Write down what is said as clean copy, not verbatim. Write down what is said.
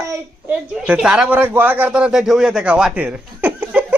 ते चारा बरा गोळा करताना ते ठेवूया त्या का वाटेर.